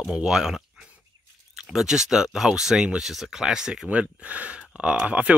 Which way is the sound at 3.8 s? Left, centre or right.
Centre.